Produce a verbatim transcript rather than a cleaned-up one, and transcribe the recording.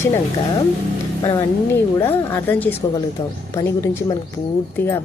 వచ్చినాక మనం అన్నీ కూడా అర్థం చేసుకోగలుగుతాం. పని గురించి మనకు పూర్తిగా.